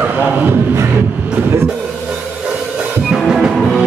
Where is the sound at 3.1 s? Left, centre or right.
Centre.